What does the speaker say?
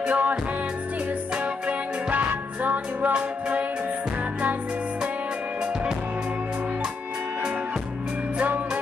Your hands to yourself and your eyes on your own plate. It's not nice to stare. Don't let